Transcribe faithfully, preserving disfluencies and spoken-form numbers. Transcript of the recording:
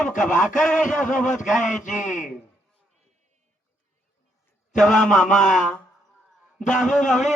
भाकर कशा सोबत खायची? तेव्हा मामा दादू गवळी.